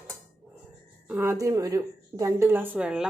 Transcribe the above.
ആദ്യം ഒരു 2 ഗ്ലാസ് വെള്ളം.